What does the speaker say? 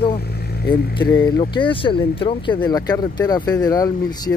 Entre lo que es el entronque de la carretera federal